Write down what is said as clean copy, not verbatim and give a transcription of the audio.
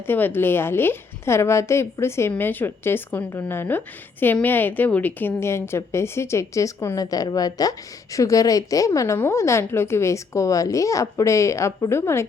అయితే వదిలేయాలి. తర్వాత ఇప్పుడు సేమియా చెక్ చేసుకుంటున్నాను. సేమియా అయితే ఉడికింది అని చెప్పేసి చెక్ చేసుకున్న తర్వాత షుగర్ అయితే మనము దాంట్లోకి వేసుకోవాలి. అప్పుడు మనకి.